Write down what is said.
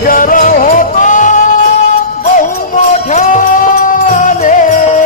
होतो बहु मोठ्याने.